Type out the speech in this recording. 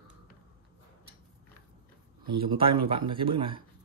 Mình dùng tay mình vặn được cái bước này.